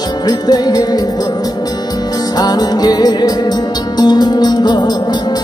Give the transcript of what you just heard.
싶을 때에도 사는 게 웃는 것.